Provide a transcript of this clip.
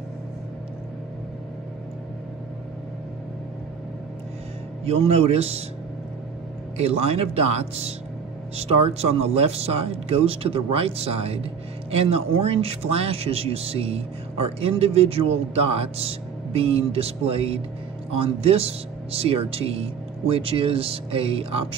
You'll notice a line of dots starts on the left side, goes to the right side, and the orange flashes you see are individual dots being displayed on this CRT, which is a option.